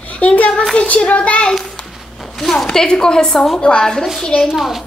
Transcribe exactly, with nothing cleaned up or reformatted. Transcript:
Então você tirou dez? Não. Teve correção no quadro. Eu acho que eu tirei nove.